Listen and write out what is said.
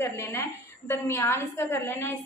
कर लेना है, दरमियान इसका कर लेना है।